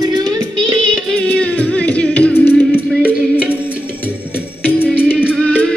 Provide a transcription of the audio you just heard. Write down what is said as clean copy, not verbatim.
रोती है आज हम पर। तन्हा।